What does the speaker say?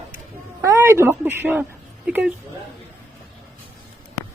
Ay, tumakbo siya. Di ka.